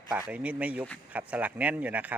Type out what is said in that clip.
ปากมีดไม่ยุบครับสลักแน่นอยู่นะครับ